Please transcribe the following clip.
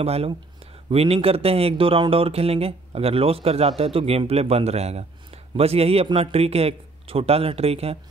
भाई लोग। विनिंग करते हैं, 1-2 राउंड और खेलेंगे, अगर लॉस कर जाता है तो गेम प्ले बंद रहेगा। बस यही अपना ट्रिक है, एक छोटा सा ट्रिक है।